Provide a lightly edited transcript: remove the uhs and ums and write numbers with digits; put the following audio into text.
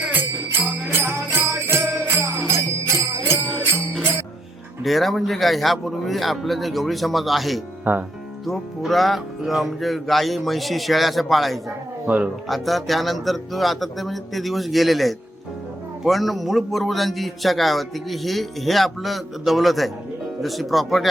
डेरा म्हणजे काय, ह्यापूर्वी आपला जे गवळी समाज आहे तो पुरा म्हणजे गाई, म्हैशी, शेळ्या अशा पाळायचा. आता त्यानंतर तो आता ते म्हणजे ते दिवस गेलेले आहेत. पण मूळ पूर्वजांची इच्छा काय होती की हे हे आपलं दौलत आहे, जशी प्रॉपर्टी.